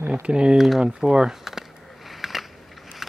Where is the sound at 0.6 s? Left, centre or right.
Centre.